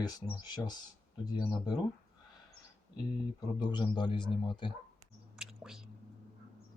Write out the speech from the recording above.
Зараз тоді я наберу і продовжимо далі знімати.